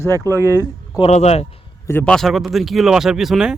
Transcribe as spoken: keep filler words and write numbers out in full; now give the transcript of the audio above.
এক লগে করা যায়। ওই যে বাসার কথা দিন কী হলো বাসার পিছনে।